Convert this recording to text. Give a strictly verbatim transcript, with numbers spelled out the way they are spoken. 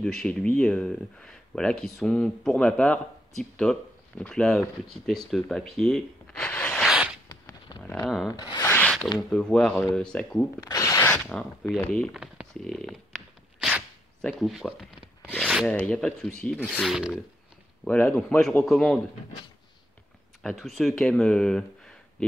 De chez lui, euh, voilà, qui sont pour ma part tip top. Donc là, petit test papier. Voilà, hein. Comme on peut voir, euh, ça coupe. Hein, on peut y aller, c'est ça coupe quoi. Il n'y a, y a pas de souci. Donc euh, voilà, donc moi je recommande à tous ceux qui aiment euh, les